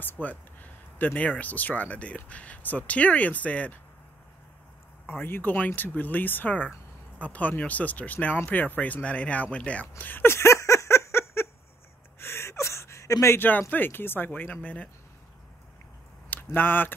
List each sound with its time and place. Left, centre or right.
0.0 s speech: left
5.0 s speech: left
10.3 s a sound: left
12.2 s gasp: left
13.4 s speech: left
16.3 s speech: left